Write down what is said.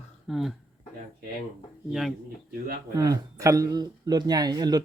ยางแข็ง ยาง มันอยากเจือก คันรถใหญ่ รถ